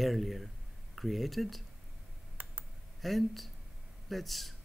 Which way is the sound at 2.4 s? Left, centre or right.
Right.